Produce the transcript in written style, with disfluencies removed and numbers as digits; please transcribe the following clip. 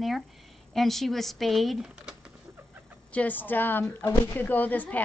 There. And she was spayed just a week ago this past.